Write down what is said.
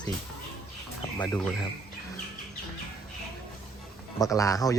4ครับมาดูนะครับ บักลาเฮา